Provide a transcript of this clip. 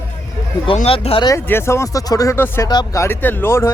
গঙ্গার ধারে যে সমস্ত ছোট ছোট সেট গাড়িতে লোড হয়ে।